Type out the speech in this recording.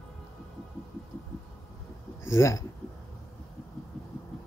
Is that?